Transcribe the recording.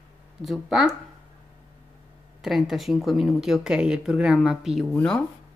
Zuppa, 35 minuti, ok, è il programma P1.